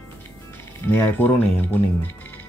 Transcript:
Ini air kurung nih yang kuning.